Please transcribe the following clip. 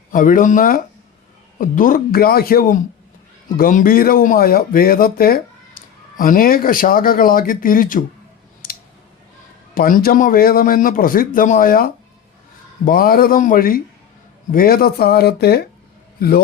അവിടുന്ന് ദുർഗ്രാഹ്യവും ഗംഭീരവുമായ വേദത്തെ അനേക ശാഖകളാക്കി തിരിച്ചു. പഞ്ചമവേദമെന്ന് പ്രസിദ്ധമായ ഭാരതം വഴി വേദസാരത്തെ.